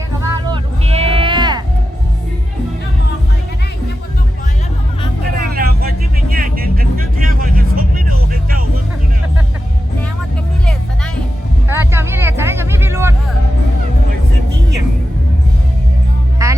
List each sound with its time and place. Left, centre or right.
0.2 s music: centre
5.5 s vehicle: right
6.3 s music: right
11.7 s vehicle: centre
16.4 s music: centre